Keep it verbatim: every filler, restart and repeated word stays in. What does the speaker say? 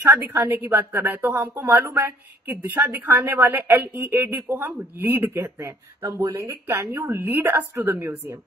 दिखाने की बात कर रहा है, तो हमको मालूम है कि दिशा दिखाने वाले L E A D को हम लीड कहते हैं। तो हम बोलेंगे can you lead us to the museum.